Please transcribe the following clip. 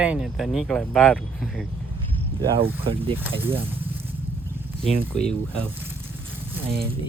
ને તો નીકળે બહાર. આવું ખડ દેખાય આમ ઝીણકું એવું હાવ. અહીંયા.